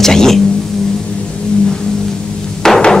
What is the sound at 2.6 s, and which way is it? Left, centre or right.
Hammer, centre.